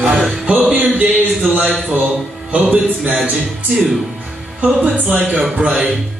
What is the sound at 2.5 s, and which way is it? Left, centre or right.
Music, right.